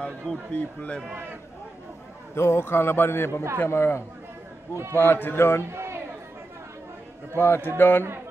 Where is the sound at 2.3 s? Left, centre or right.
Left.